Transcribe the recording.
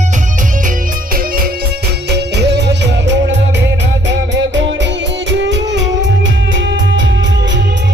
એવા સગુણા બેના તમે કોની જુએ?